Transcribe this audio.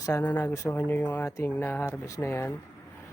Sana nagustuhan nyo yung ating na-harvest na yan.